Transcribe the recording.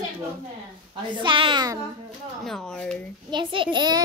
Sam. No. Yes, it is.